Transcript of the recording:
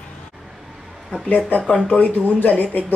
आपले आता कंटोळी धुवून झालेत, एक.